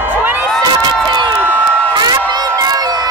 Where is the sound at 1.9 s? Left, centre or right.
Right.